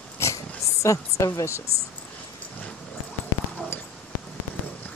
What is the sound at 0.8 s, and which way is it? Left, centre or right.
Speech, left.